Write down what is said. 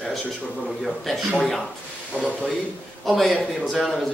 Elsősorban ugye a te saját adataid, amelyeknél az elnevezés.